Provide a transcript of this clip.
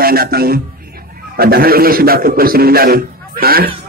Yang datang. Padahal ini sudah pukul 9. Hah?